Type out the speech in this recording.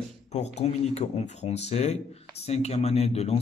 Pour communiquer en français, cinquième année de.